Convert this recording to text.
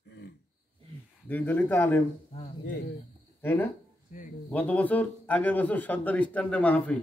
দুই দলই তো আলেম, তাই না? গত বছর আগের বছর সর্দার স্ট্যান্ডে মাহফিল।